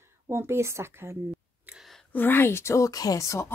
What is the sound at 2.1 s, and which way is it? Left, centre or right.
Speech, left.